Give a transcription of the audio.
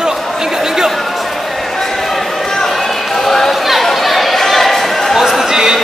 당겨, 당겨. 퍼스트.